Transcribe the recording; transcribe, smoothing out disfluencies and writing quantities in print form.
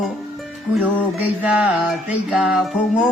ကုသိုလ်ကိစ္စစိတ်ကဖုံမို